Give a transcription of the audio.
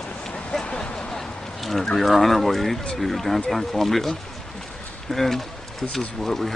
Alright, we are on our way to downtown Columbia, and this is what we